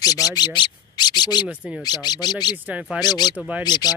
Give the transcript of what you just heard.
के बाद जो है तो कोई मसला नहीं होता। बंदा किस टाइम फ़ारिग हो तो बाहर निकाल।